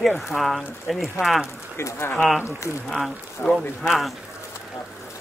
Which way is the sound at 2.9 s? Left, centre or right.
Centre.